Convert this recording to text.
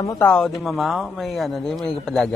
Mo tao di, mama, may ano di, may palaga.